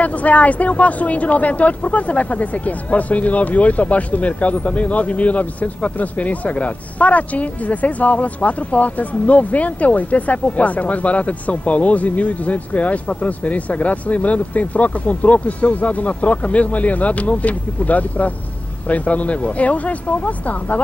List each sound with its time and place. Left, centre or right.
0.0 s speech: left